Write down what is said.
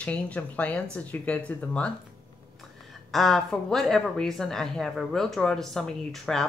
Change in plans as you go through the month. For whatever reason, I have a real draw to some of you travel.